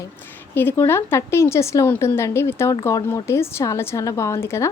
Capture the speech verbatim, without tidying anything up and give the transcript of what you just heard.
ఇది కూడా థర్టీ ఇంచెస్లో ఉంటుందండి, without God motifs. చాలా చాలా బాగుంది కదా.